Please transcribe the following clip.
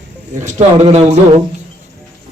Extra అడగడంలో.